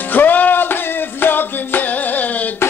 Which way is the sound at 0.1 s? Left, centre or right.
Left.